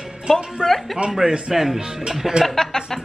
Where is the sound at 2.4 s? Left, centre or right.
Centre.